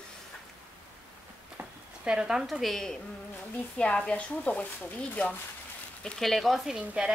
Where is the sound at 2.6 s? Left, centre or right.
Centre.